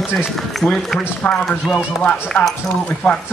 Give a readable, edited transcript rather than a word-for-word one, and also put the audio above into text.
With Chris Palmer as well, so that's absolutely fantastic.